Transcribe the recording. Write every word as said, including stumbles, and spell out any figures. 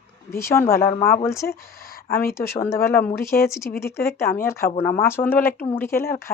ভীষণ ভালো। আর মা বলছে আমি তো সন্ধ্যাবেলা মুড়ি খেয়েছি টিভি দেখতে দেখতে, আমি আর খাবো না। মা সন্ধ্যাবেলা একটু মুড়ি খেলে আর খায়।